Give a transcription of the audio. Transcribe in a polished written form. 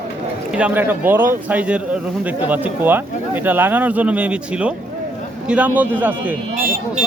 এই যে আমরা একটা বড় সাইজের রসুন দেখতে পাচ্ছি কোয়া, এটা লাগানোর জন্য মেবি ছিল। কি দাম বলতেছে আজকে?